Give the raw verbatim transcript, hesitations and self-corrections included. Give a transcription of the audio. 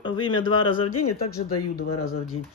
Вымя два раза в день и также даю два раза в день.